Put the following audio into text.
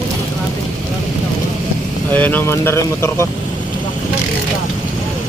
Ayun na, mandar yung motor ko.